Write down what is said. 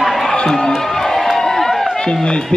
Some of these.